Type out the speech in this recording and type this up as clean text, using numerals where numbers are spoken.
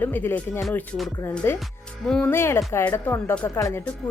ഇതിലേക്ക് ഞാൻ ഒഴിച്ചു കൊടുക്കുന്നുണ്ട്. 3 ഏലക്കായുടെ തൊണ്ടൊക്കെ കളഞ്ഞിട്ട്.